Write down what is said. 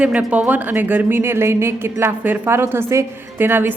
તેમણે પવન અને ગરમીને લઈને કેટલા ફેરફારો થશે તેના વિશે.